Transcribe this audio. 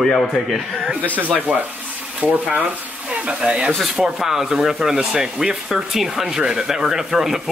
Yeah, we'll take it. This is like what, 4 pounds? Yeah, about that, yeah. This is 4 pounds and we're going to throw it in the sink. We have 1,300 that we're going to throw in the pool.